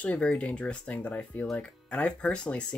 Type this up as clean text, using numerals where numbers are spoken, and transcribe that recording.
A very dangerous thing that I feel like, and I've personally seen.